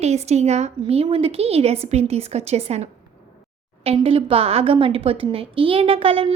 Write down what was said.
టేస్టీగా మీ ముందుకి ఈ రెసిపీని తీసుకొచ్చేసాను. ఎండలు బాగా మండిపోతున్నాయి. ఈ ఎండాకాలంలో.